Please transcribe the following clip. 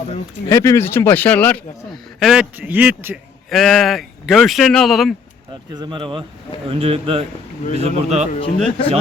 Hepimiz için başarılar. Evet Yiğit, görüşlerini alalım. Herkese merhaba. Öncelikle bizi burada